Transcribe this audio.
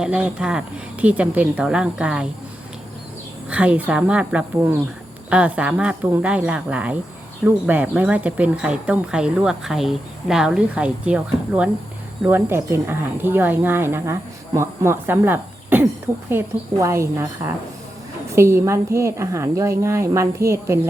แร่ธาตุที่จำเป็นต่อร่างกาย ไข่สามารถปรุงได้หลากหลาย รูปแบบไม่ว่าจะเป็นไข่ต้มไข่ลวกไข่ดาวหรือไข่เจียวล้วนแต่เป็นอาหารที่ย่อยง่ายนะคะ เหมาะสำหรับ ทุกเพศทุกวัยนะคะ 4มันเทศอาหารย่อยง่าย มันเทศเป็น